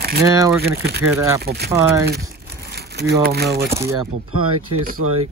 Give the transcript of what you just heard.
Now we're going to compare the apple pies. We all know what the apple pie tastes like.